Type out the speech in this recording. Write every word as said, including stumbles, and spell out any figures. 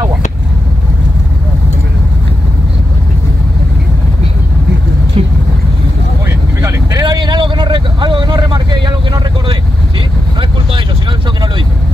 Agua. Muy bien, impecable. Tenela bien, algo que no, algo que no remarqué y algo que no recordé, ¿sí? No es culpa de ellos, sino yo que no lo dije.